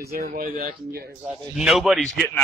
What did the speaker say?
Is there a way that I can get his ID? Nobody's getting